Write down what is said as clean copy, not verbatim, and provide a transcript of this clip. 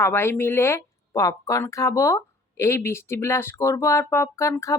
সবাই মিলে পপকর্ন খাবো, এই বৃষ্টিবিলাস করব আর পপকর্ন খাবো।